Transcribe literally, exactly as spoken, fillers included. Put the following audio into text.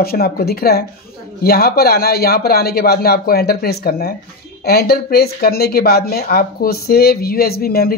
Option आपको दिख रहा है, यहाँ पर आना है। यहाँ पर आने के बाद में आपको एंटर प्रेस करना है। एंटर प्रेस करने के बाद में आपको save U S B memory.